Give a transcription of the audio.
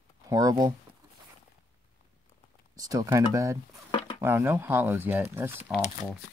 Horrible. Still kind of bad. Wow, no holos yet. That's awful.